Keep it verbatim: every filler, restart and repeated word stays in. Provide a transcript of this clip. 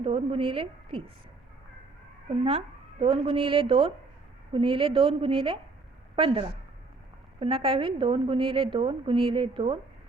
दोन गुणिले तीस. पुन्हा दोन गुणिले दोन गुणिले दोन गुणिले पंधरा. पुन्हा काय होईल? दोन गुणिले दोन गुणिले दोन.